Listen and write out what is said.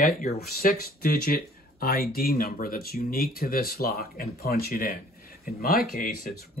Get your 6-digit ID number that's unique to this lock and punch it in. In my case, it's